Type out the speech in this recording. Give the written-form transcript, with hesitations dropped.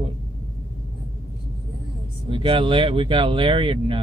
We got Larry now.